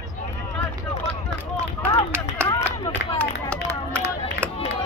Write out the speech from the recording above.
About time a flag got thrown.